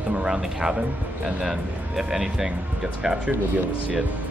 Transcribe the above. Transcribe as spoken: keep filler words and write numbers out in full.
Them around the cabin, and then if anything gets captured, we'll be able to see it.